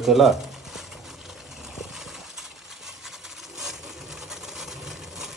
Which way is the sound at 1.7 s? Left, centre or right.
Centre.